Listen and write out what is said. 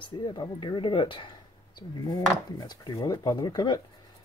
It's the air bubble, get rid of it. Is there any more? I think that's pretty well it by the look of it.